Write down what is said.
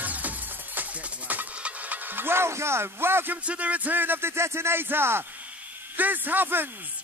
Welcome, welcome to the return of the Detonator. This happens.